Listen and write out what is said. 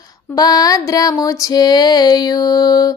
భద్రము చేయు.